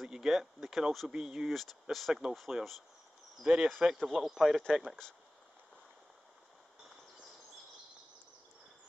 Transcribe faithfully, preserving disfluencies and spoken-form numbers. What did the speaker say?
That you get, they can also be used as signal flares. Very effective little pyrotechnics.